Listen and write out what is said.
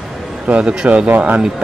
Τώρα δεν ξέρω εδώ αν υπάρχει.